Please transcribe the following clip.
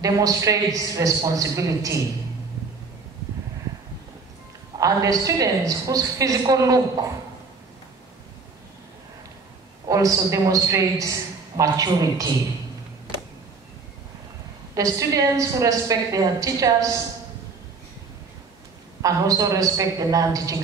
demonstrates responsibility. And the students whose physical look also demonstrates maturity. The students who respect their teachers and also respect the non-teaching